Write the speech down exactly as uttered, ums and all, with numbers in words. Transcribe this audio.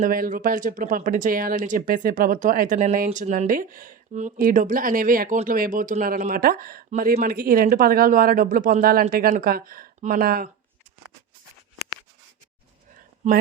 వేల రూపాయల చొప్పున పంపిణీ చేయాలని చెప్పేసి ప్రభుత్వం అయితే నిర్ణయించిందండి. ఈ డబ్బులు అనేవి అకౌంట్లో వేయబోతున్నారనమాట. మరి మనకి ఈ రెండు పథకాల ద్వారా డబ్బులు పొందాలంటే కనుక మన.